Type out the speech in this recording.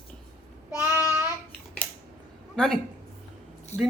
Nani.